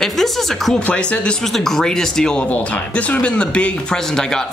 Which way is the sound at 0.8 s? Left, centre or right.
Centre.